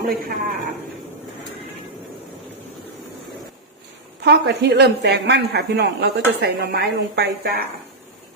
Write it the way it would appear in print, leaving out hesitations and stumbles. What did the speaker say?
เลยค่ะ พอกะทิเริ่มแตกมันค่ะพี่น้องเราก็จะใส่หน่อไม้ลงไปจ้า